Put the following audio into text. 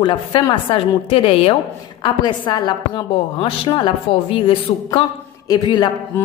L ap fè masaj moute dèyè w. Aprè sa, l ap pran bò hanch lan, l ap fè w vire sou kan, epi l ap.